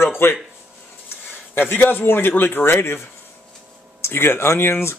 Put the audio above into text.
Real quick. Now, if you guys want to get really creative, you get onions,